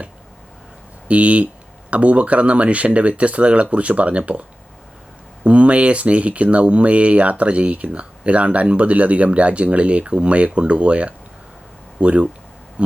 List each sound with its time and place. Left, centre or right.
1.0 s speech: right